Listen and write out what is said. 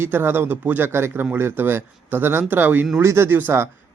ಈ ತರಹದ ಒಂದು ಪೂಜಾ ಕಾರ್ಯಕ್ರಮಗಳಿರ್ತವೆ. ತದನಂತರ ಇನ್ನುಳಿದ ದಿವಸ.